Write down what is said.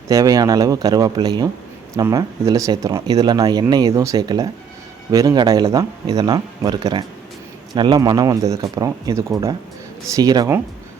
தேவையான அளவு கருவேப்பிலையும் நம்ம இதில் சேர்த்துறோம். இதில் நான் எண்ணெய் எதுவும் சேர்க்கலை, வெறும் கடாயில் தான் இதை நான் வறுக்கிறேன். நல்லா மணம் வந்ததுக்கப்புறம் இது கூட சீரகம்,